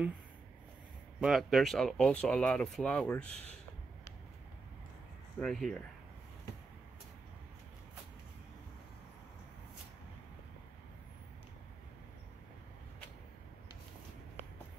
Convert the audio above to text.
But there's also a lot of flowers right here.